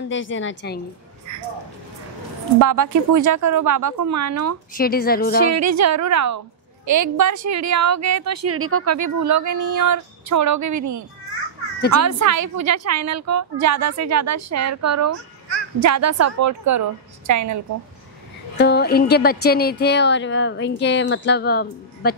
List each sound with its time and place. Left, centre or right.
0.1 s speech: left
2.6 s speech: right
4.7 s speech: centre
5.5 s speech: right
18.6 s speech: left